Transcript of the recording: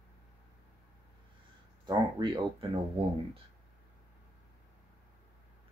Don't reopen a wound.